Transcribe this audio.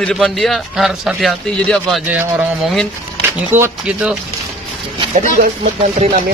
Di depan dia harus hati-hati, jadi apa aja yang orang ngomongin ngikut gitu. Tadi juga sempat nganterin Amin.